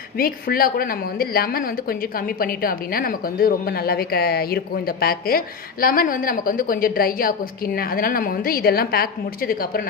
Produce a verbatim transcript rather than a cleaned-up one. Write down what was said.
Week ஃபுல்லாக கூட நம்ம வந்து லெமன் வந்து கொஞ்சம் கம்மி பண்ணிட்டோம் அப்படின்னா நமக்கு வந்து ரொம்ப நல்லாவே க இருக்கும் இந்த பேக்கு. லெமன் வந்து நமக்கு வந்து கொஞ்சம் ட்ரை ஆகும் ஸ்கின்னை. அதனால் நம்ம வந்து இதெல்லாம் பேக் முடிச்சதுக்கப்புறம்.